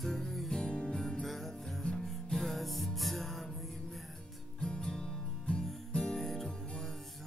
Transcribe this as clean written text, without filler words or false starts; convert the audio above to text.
Do you remember the first time we met? It was.